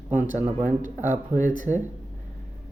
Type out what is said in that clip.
55 point up হয়েছে।